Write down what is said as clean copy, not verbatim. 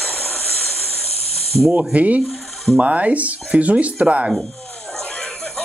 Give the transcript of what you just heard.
Morri, mas fiz um estrago.